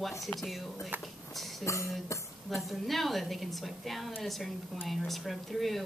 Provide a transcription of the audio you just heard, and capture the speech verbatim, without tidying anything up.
What to do, like to let them know that they can swipe down at a certain point or scrub through.